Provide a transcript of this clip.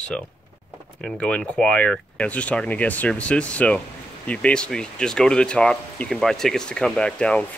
So I'm going to go inquire. I was just talking to guest services, so you basically just go to the top. You can buy tickets to come back down.